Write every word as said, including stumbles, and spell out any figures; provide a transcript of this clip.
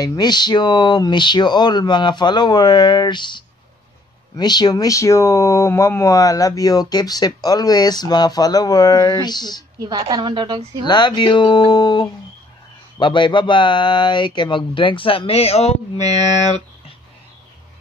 I miss you, miss you all mga followers. Miss you, miss you, Mama, love you. Keep safe always mga followers. Ibatan man daw si Love you. Bye-bye, bye-bye. Kay mag-drink sa me og milk.